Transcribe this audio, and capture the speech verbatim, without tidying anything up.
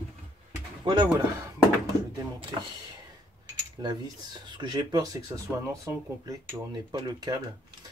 Voilà, voilà. Bon, je vais démonter la vis. Ce que j'ai peur, c'est que ça soit un ensemble complet, qu'on n'ait pas le câble.